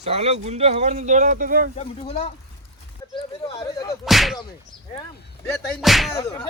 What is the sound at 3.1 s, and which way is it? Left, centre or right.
Whip, centre.